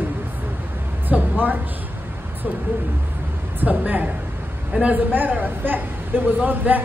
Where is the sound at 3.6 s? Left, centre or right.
Right.